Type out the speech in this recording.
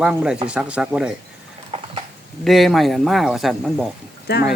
วางบ่ได้สิสักสักบ่ได้ เดไม้นั่นมาว่าซั่นมันบอก จ้า ไม้